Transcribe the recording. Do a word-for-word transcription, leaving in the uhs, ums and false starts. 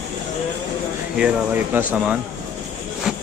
ये रहा भाई अपना सामान।